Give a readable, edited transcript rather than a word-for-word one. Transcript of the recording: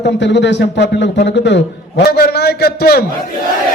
తెలుగుదేశం పార్టీలకు పలుకుతూ వారి నాయకత్వం.